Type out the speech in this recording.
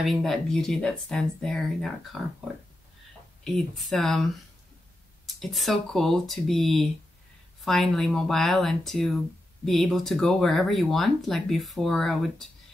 Having that beauty that stands there in our carport. It's so cool to be finally mobile and to be able to go wherever you want. Like before, I would